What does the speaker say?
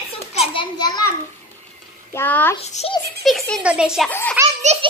Suka jalan-jalan. Ya, she speaks Indonesia. And this